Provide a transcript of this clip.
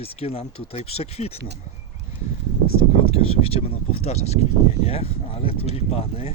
Wszystkie nam tutaj przekwitną. Stokrotki oczywiście będą powtarzać kwitnienie, ale tulipany.